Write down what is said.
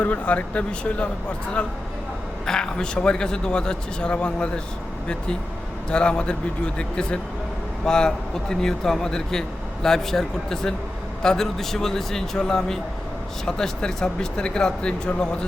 পারবেন। আরেকটা বিষয় হলো, আমি পার্সোনাল আমি সবার কাছে দোয়া চাচ্ছি, সারা বাংলাদেশ ব্যতি যারা আমাদের ভিডিও দেখতেছেন বা প্রতিনিয়ত আমাদেরকে লাইভ শেয়ার করতেছেন, তাদের উদ্দেশ্যে বলতেছি, ইনশাল্লাহ আমি 27 তারিখ 26 তারিখে রাত্রে ইনশাল্লাহ হজে।